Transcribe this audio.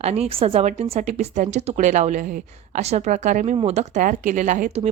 आणि सजावटींसाठी पिस्त्यांचे तुकडे लावले आहे. अशा प्रकारे मी मोदक तयार केलेला आहे. तुम्ही.